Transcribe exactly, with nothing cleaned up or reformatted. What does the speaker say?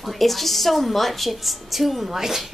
It's just so much. It's too much.